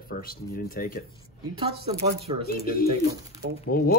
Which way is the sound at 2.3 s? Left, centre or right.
Centre.